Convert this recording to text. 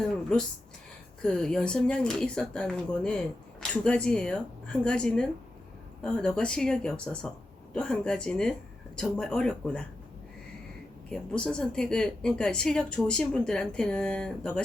로스 그 연습량이 있었다는 거는 두 가지예요. 한 가지는 너가 실력이 없어서, 또 한 가지는 정말 어렵구나. 무슨 선택을, 그러니까 실력 좋으신 분들한테는 너가